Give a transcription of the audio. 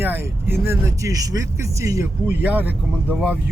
І не на тій швидкості, яку я рекомендував.